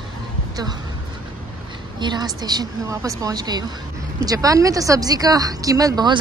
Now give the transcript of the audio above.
तो ये रहा स्टेशन, मैं वापस पहुंच गई हूँ। जापान में तो सब्ज़ी का कीमत बहुत।